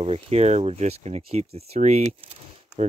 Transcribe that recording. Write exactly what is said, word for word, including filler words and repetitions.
Over here, we're just gonna keep the three. We're